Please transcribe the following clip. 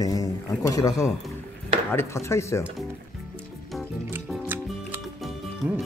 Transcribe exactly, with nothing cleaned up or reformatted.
네, 암컷이라서 알이 다 차 있어요. 음.